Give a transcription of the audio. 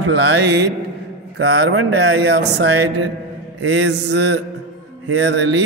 Light, carbon dioxide is here released.